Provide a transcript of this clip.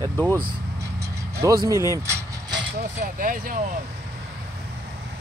É 12. 12 milímetros. Só se é 10 e é 11.